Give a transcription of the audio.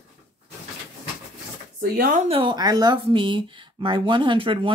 So y'all know I love me my 100,